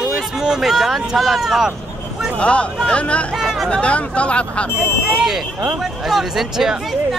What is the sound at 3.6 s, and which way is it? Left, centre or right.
Speech, left.